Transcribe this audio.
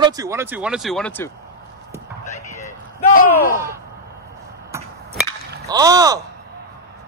102, 102, 102, 102. 98. No! Oh!